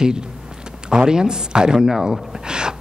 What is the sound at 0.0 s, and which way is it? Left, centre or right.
A man's voice, centre.